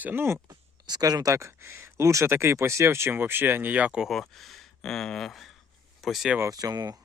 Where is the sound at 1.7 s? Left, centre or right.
Right.